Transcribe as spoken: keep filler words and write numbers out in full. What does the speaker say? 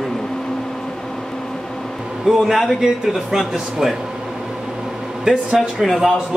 Removed. We will navigate through the front display. This touchscreen allows